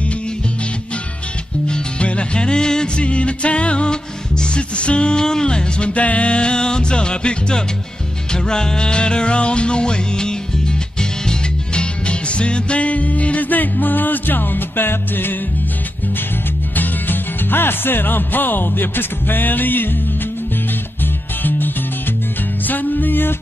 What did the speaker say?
Well, I hadn't seen a town since the sun last went down, so I picked up a rider on the way. He said that his name was John the Baptist. I said, I'm Paul the Episcopalian. Suddenly a